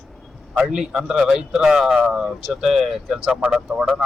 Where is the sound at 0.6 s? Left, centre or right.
Centre.